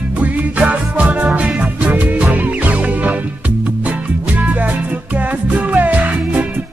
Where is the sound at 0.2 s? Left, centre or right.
Right.